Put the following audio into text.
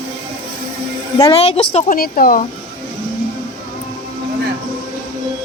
Dali, gusto ko nito.